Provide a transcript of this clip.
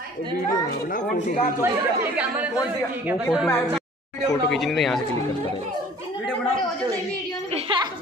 Video ना बना, photo खींच। वो फोटो खींचनी तो यहाँ से क्लिक करता रहे। वीडियो बनाओ।